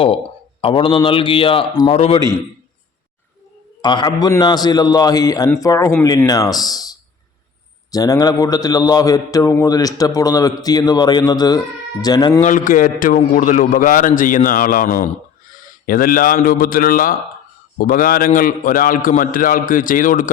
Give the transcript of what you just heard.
അവിടുന്ന് നൽകിയ മറുപടി, അഹബ്ബുന്നാസി ഇലല്ലാഹി അൻഫഉഹും ലിന്നാസ്. ജനങ്ങളെ കൂട്ടത്തിൽ അള്ളാഹു ഏറ്റവും കൂടുതൽ ഇഷ്ടപ്പെടുന്ന വ്യക്തി എന്ന് പറയുന്നത് ജനങ്ങൾക്ക് ഏറ്റവും കൂടുതൽ ഉപകാരം ചെയ്യുന്ന ആളാണ്. ഏതെല്ലാം രൂപത്തിലുള്ള ഉപകാരങ്ങൾ ഒരാൾക്ക് മറ്റൊരാൾക്ക് ചെയ്തു കൊടുക്കാൻ.